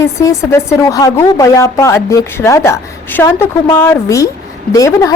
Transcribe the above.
ಸದಸ್ಯರು ಹಾಗೂ ಬಯಾಪ ಅಧ್ಯಕ್ಷರಾದ ಶಾಂತಕುಮಾರ್ ವಿ. ದೇವನಹಳ್ಳಿ.